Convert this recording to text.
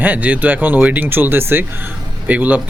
হ্যাঁ, যেহেতু এখন ওয়েডিং চলতেছে, এগুলো।